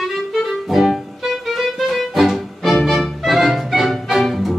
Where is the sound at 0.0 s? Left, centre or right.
Centre.